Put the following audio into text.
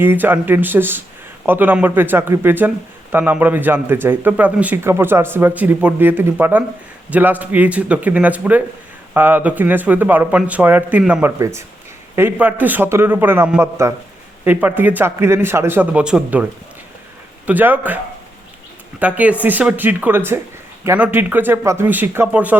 PH আনটেন শেষ কত নম্বর পেয়ে চাকরি পেয়েছেন, তার নম্বর আমি জানতে চাই। তো প্রাথমিক শিক্ষা পর্ষদ আরসি বাগচি রিপোর্ট দিয়ে তিনি পাঠান যে লাস্ট পিএইচ দক্ষিণ দিনাজপুরেতে 12.683 নাম্বার পেয়েছে। এই প্রার্থী 17-এর উপরে নাম্বার তার। এই প্রার্থীকে চাকরি দেয়নি 7.5 বছর ধরে। তো যাই হোক, তাকে এসসি হিসেবে ট্রিট করেছে। কেন ট্রিট করেছে? প্রাথমিক শিক্ষা পর্ষদ।